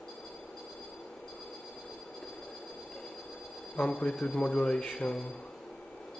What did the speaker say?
Amplitude modulation.